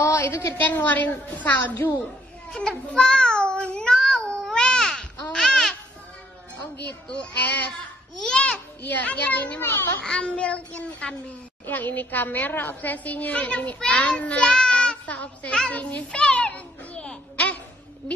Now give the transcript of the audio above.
Oh, itu cerita yang ngeluarin salju. The phone, no way. Oh, oh gitu, es. Yes. Iya, yang ini mau apa? Ambilin kamera. Yang ini kamera obsesinya, yang ini anak Elsa obsesinya. Eh.